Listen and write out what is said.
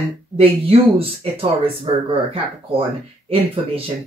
They use a Taurus, Virgo, or Capricorn information.